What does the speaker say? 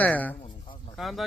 कांदा.